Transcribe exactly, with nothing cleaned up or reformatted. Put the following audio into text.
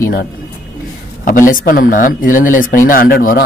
T naught. அப்போ less பண்ணோம்னா இதுலேருந்து லெஸ் பண்ணிங்கன்னா ஹண்ட்ரட் வரும்.